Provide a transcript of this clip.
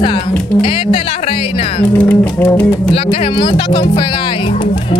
Esta es la reina, la que se monta con Fegay.